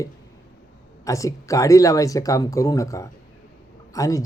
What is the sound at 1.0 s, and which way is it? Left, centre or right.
Speech, centre.